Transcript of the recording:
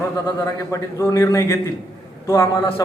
दादा जरांगे पाटील जो निर्णय घेतील तो आम्हाला.